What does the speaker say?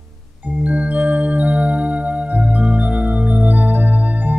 (no speech)